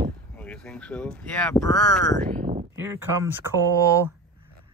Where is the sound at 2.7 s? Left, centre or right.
Centre.